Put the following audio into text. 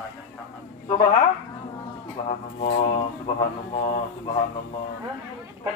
Subhanallah, subhanallah, subhanallah. Kan.